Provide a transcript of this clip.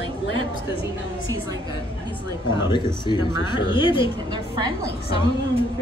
Like laps because he knows he's like Oh no, they can see for sure. Yeah, they're friendly. Some of them.